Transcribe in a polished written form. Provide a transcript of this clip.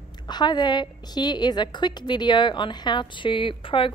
Hi there, here is a quick video on how to program.